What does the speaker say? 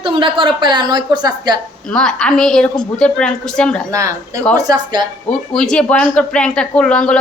তোমরা করো পেলা নয় করছ আজকে। মা, আমি এরকম ভূতের প্র্যাঙ্ক করছি আমরা? না, করছ আজকে। ওই যে ভয়ঙ্কর প্র্যাঙ্কটা করলো আঙ্গুল।